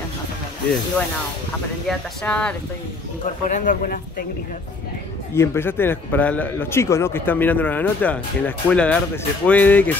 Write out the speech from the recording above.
Más o menos. Bien. Y bueno, aprendí a tallar, estoy incorporando algunas técnicas. Y empezaste, para los chicos, ¿no?, que están mirando la nota, que en la escuela de arte se puede, que